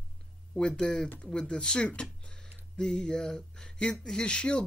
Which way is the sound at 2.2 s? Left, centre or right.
Centre.